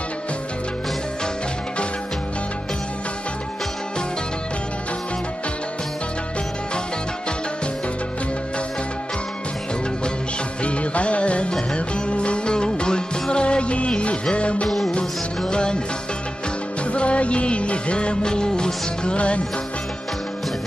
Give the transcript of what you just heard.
Ḥuɣ cbiɣ amehbul, teḍra-yi d amusekran, teḍra-yi d amusekran.